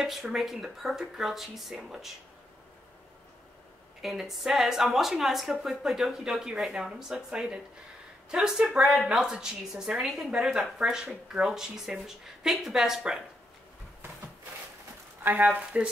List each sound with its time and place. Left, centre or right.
0.0 s a woman's voice: centre
4.0 s a woman's voice: centre
15.2 s speech: centre